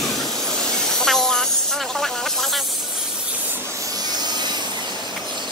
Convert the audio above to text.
Hiện tại đang làm cái công đoạn lắp cái lan can.